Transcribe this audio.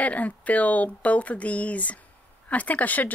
And fill both of these. I think I should